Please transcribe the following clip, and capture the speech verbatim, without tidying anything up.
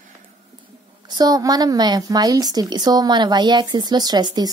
So మనం mild స్టీల్కి, so మన why యాక్సిస్లో stress తీసుకు.